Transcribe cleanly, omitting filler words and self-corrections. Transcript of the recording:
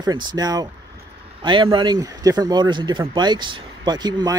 Difference. Now, I am running different motors and different bikes, but keep in mind